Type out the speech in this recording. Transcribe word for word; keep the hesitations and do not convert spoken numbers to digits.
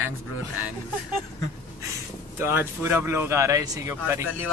Thanks bro, thanks. तो आज पूरा व्लॉग आ रहा है इसी के ऊपर ही।